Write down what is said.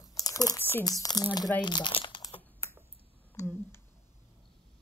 Fruit seeds, mga dried ba.